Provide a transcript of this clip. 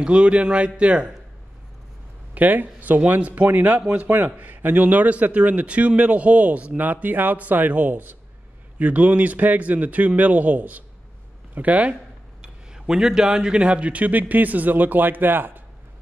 Glue it in right there. Okay, so one's pointing up, one's pointing up. And you'll notice that they're in the two middle holes, not the outside holes. You're gluing these pegs in the two middle holes. Okay? When you're done, you're going to have your two big pieces that look like that.